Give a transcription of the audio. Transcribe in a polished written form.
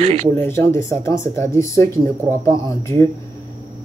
Pour les gens de Satan, c'est-à-dire ceux qui ne croient pas en Dieu.